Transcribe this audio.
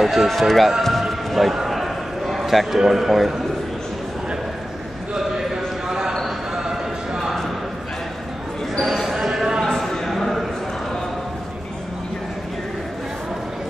Coaches, so we got like tech to 1 point.